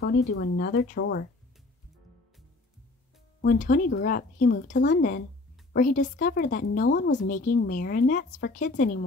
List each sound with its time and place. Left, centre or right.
0.0 s speech: left
3.3 s speech: left